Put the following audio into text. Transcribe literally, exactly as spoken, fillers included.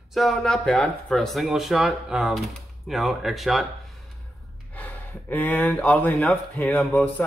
So not bad for a single shot, um, you know, X shot. And oddly enough, painted on both sides.